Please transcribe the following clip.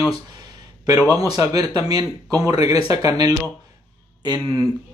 Pero vamos a ver también cómo regresa Canelo en